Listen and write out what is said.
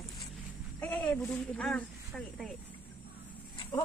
Budung, budung. Ah, tarik, tarik.